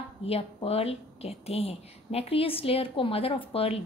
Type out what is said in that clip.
या पर्ल कहते हैं। नेक्रियस लेयर को mother of pearl.